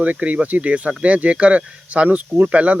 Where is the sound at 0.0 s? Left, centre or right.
Right.